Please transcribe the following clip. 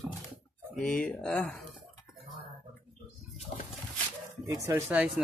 Exercise.